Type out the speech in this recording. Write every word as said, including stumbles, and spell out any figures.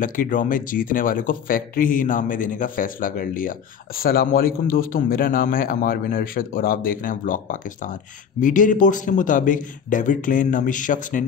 Lucky draw में जीतने वाले को फैक्ट्री ही इनाम में देने का फैसला कर लिया। अस्सलाम वालेकुम दोस्तों, मेरा नाम है अमार बिन अरशद और आप देख रहे हैं vlog Pakistan. Media reports के मुताबिक डेविड क्लेन नामी शख्स ने।